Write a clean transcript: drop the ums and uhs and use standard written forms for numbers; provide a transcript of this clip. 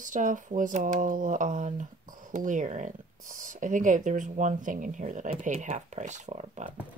Stuff was all on clearance. I think there was one thing in here that I paid half price for, but.